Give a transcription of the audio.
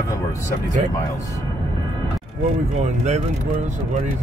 We're 73 miles. Where are we going? Leavenworth or what is